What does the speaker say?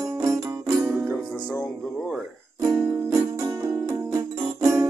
Here comes the song Dolor.